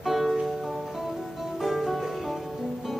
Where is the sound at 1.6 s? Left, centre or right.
Centre.